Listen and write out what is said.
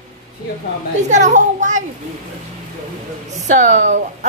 He's got a whole wife. So.